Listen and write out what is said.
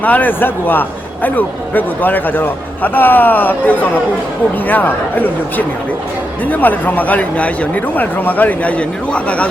ငားတဲ့ဇက်ကအဲ့လိုဘက်ကိုသွားတဲ့ခါကျတော့ဟာသသရုပ်ဆောင်တော့ပိုမြင်ရတာပေါ့။အဲ့လိုမျိုးဖြစ်နေတာလေ။မြင့်မြတ်မှာလည်းဒရမာကားတွေအများကြီးရှိတယ်နေတိုးမှာလည်းဒရမာကားတွေအများကြီးရှိတယ်နေတိုးဟာသကား။